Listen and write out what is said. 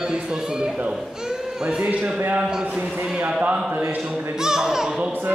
Hristosului Tău. Păzește pe ea întru sfințenia Ta, întărește-o în credința ortodoxă.